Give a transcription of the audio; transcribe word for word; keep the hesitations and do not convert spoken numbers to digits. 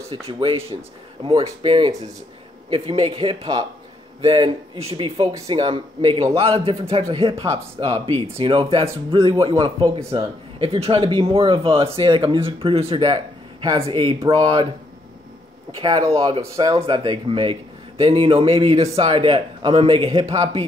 Situations, more experiences. If you make hip hop, then you should be focusing on making a lot of different types of hip hop uh, beats, you know, if that's really what you wanna focus on. If you're trying to be more of a, say, like a music producer that has a broad catalog of sounds that they can make, then, you know, maybe you decide that I'm gonna make a hip hop beat.